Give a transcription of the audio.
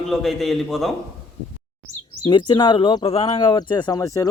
అయితే వెళ్ళిపోదాం. మిర్చి నారులో ప్రధానంగా వచ్చే సమస్యలు.